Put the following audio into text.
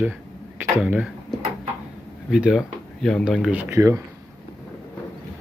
İki tane vida yandan gözüküyor.